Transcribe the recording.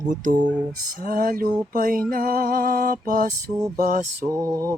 Buto sa lupa'y napaso-baso.